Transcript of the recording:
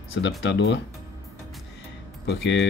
Esse adaptador, porque